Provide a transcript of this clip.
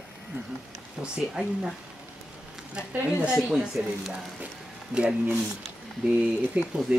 Entonces hay una secuencia de alineamiento, de efectos de.